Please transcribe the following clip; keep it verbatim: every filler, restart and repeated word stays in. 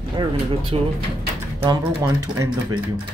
Alright, we're gonna go to number one to end the video.